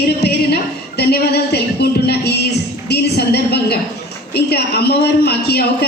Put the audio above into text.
పేరు పేరున ధన్యవాదాలు తెలుపుకుంటున్నా దీని సందర్భంగా. ఇంకా అమ్మవారు మాకు ఈ అవకాశం.